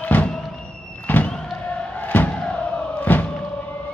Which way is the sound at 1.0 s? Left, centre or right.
Left.